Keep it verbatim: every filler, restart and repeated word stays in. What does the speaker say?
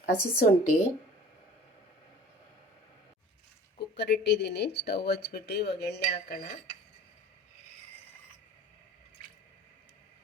ಹಸಿ ಶುಂಠಿ. ಕುಕ್ಕರ್ ಇಟ್ಟಿದ್ದೀನಿ, ಸ್ಟವ್ ಹಚ್ಬಿಟ್ಟು ಇವಾಗ ಎಣ್ಣೆ ಹಾಕೋಣ.